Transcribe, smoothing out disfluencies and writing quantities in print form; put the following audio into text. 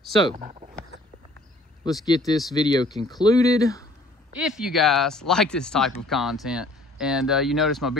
So let's get this video concluded. If you guys like this type of content and you notice my